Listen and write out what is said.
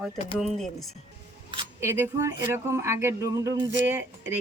হয়তো ডুম দিয়ে নিছি। এই দেখুন, এরকম আগে ডুম ডুম দিয়ে।